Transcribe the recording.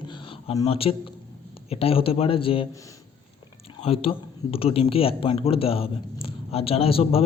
আর নচেত এটাই হতে পারে যে হয়তো দুটো টিমকেই 1 পয়েন্ট করে দেওয়া হবে। আর যারা এসবভাবে।